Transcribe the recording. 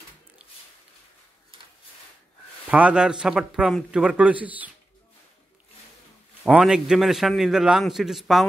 Father suffered from tuberculosis. On examination in the lungs, it is found.